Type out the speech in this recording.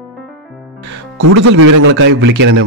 കൂടുതൽ വിവരങ്ങൾക്കായി വിളിക്കേണ്ട.